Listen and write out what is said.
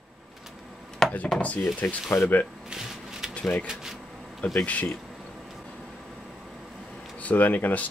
As you can see, it takes quite a bit to make a big sheet. So then you're going to